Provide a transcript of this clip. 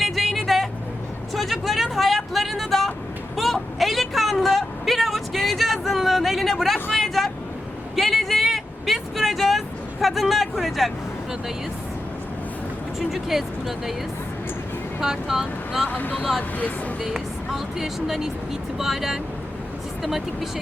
Geleceğini de, çocukların hayatlarını da bu eli kanlı bir avuç gerici azınlığın eline bırakmayacak. Geleceği biz kuracağız, kadınlar kuracak. Buradayız. Üçüncü kez buradayız. Kartal'da Anadolu Adliyesi'ndeyiz. 6 yaşından itibaren sistematik bir şekilde.